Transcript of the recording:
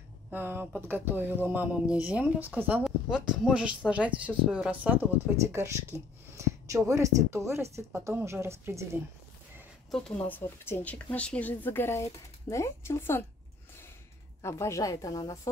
Подготовила мама мне землю, сказала, вот можешь сажать всю свою рассаду вот в эти горшки. Что вырастет, то вырастет, потом уже распределим. Тут у нас вот птенчик наш лежит, загорает. Да, Челсон? Обожает она на